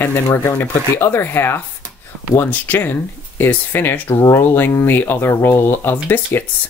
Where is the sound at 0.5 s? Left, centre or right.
Left.